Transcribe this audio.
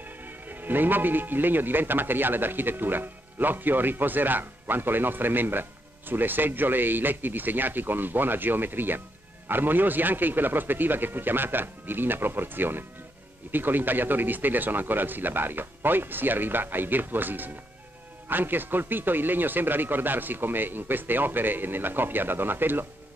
Nei mobili il legno diventa materiale d'architettura. L'occhio riposerà, quanto le nostre membra, sulle seggiole e i letti disegnati con buona geometria, armoniosi anche in quella prospettiva che fu chiamata divina proporzione. I piccoli intagliatori di stelle sono ancora al sillabario, poi si arriva ai virtuosismi. Anche scolpito il legno sembra ricordarsi, come in queste opere e nella copia da Donatello,